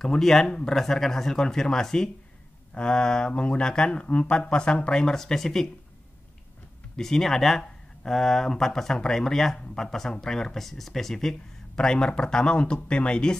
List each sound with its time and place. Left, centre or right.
0.0 s speech: centre
0.7 s speech: centre
7.0 s speech: centre